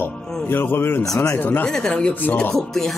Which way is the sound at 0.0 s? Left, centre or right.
Left.